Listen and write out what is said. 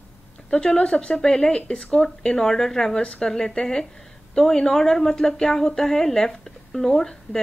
तो चलो सबसे पहले इसको in order traverse कर लेते हैं। तो इन ऑर्डर मतलब क्या होता है, लेफ्ट नोड।